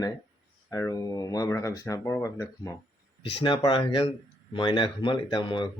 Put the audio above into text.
নাই। আৰু মই বঢ়িয়াকৈ বিচনাৰ পৰা পেলাই ঘুমাওঁ। বিচনা পৰা হৈ গ'ল, মইনা ঘুমাল, এতিয়া মই।